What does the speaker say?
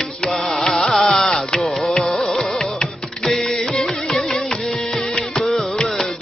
വിശ്വാസോ.